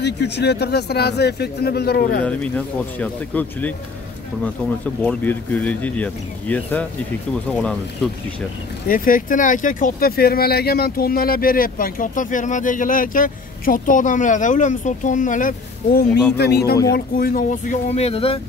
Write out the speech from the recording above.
2-3 litrda сразу effektini bildiraveradi. 4,5 mingdan sotishyapti. Ko'pchilik, hurmatli obunachilar, borib berib ko'raylik deyapti. Yesa, effekti bo'lsa olamiz, ko'p deyishyapti. Effektini aka, katta fermalarga man tonnalab beryapman. Katta fermadagilar aka, katta odamlarda ular misol tonnalab, 10 mingta mingta mol qo'y novvosiga olmaydida.